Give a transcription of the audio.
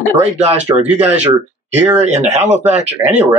Great dive store. If you guys are here in Halifax or anywhere